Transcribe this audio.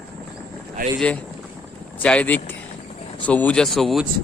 আর এই যে চারিদিক সবুজ আর সবুজ।